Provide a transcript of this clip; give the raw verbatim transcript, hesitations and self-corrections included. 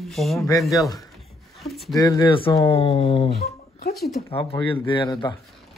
보모 벤델 델레소 같이 다 파길 데르다.